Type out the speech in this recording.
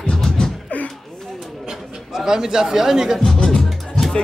Você vai me desafiar, amiga?